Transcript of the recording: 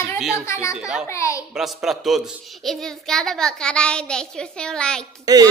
Civil, federal. Também. Abraço pra todos. E se inscreve no meu canal e deixe o seu like.